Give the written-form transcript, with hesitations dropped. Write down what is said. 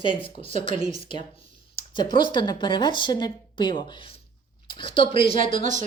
Сенську, Соколівське. Це просто неперевершене пиво. Хто приїжджає до нашого